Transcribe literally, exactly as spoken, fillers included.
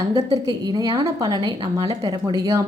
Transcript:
தங்கத்திற்கு இணையான பலனை நம்மால் பெற முடியும்.